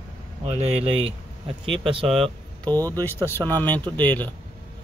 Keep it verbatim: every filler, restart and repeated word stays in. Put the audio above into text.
Olha ele aí. Aqui, pessoal, é todo o estacionamento dele, ó.